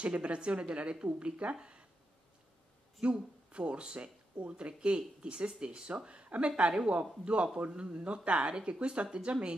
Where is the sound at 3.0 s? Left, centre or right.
Right.